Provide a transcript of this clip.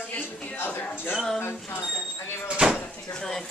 Yum. I gave her a little bit of.